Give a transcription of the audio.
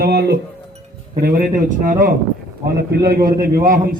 వాళ్ళు ఇక్కడ ఎవరైతే వచ్చినారో వాళ్ళ పిల్లలకి ఎవరైతే వివాహం.